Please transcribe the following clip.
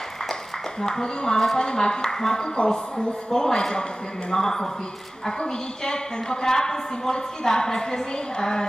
Na pódiu máme pani Martu Kolskú, spolumajiteľku firmy Mama Coffee. Ako vidíte, tentokrát ten symbolický dar pre firmy.